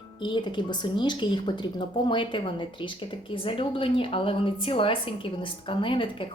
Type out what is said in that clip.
І такі босоніжки, їх потрібно помити, вони трішки такі залюблені, але вони цілесенькі, вони з тканини, таке.